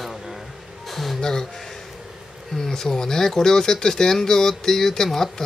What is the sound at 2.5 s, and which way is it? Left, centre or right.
Speech, centre.